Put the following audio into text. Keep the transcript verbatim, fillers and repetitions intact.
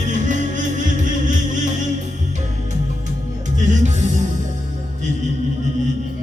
띠리띠리.